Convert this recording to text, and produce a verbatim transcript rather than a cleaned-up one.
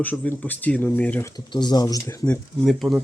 Щоб він постійно міряв, тобто завжди, не, не по.